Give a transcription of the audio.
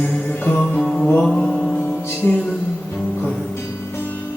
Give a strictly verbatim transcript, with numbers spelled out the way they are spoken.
뜨거워지는 건.